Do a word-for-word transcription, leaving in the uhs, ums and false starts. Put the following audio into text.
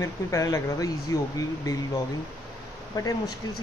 मेरे को पहले लग रहा था ईजी होगी daily vlogging, but ये मुश्किल सी।